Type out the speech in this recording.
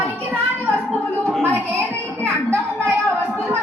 పనికిరాని వస్తువులు, మనకి ఏదైతే అడ్డం ఉన్నాయో ఆ వస్తువులు.